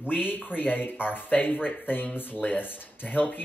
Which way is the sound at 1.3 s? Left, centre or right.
Left.